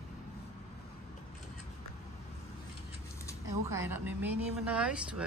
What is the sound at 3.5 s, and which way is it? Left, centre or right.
Speech, centre.